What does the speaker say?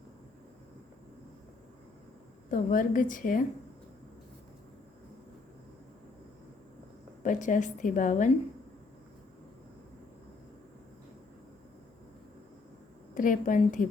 તો વર્ગ છે 50થી 52, 53થી.